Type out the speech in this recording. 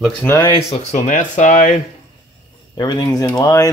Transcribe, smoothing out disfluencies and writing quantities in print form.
Looks nice, looks on that side. Everything's in line.